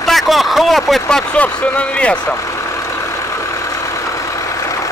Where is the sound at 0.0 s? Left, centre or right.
Centre.